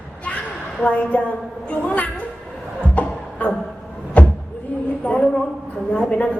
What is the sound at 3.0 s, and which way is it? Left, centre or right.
Music, left.